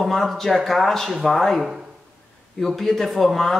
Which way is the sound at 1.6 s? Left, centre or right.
Centre.